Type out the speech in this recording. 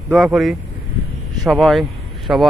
দোয়া করি সবাই সবার।